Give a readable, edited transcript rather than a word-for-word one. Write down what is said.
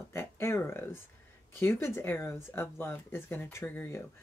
The arrows, Cupid's arrows of love is going to trigger you.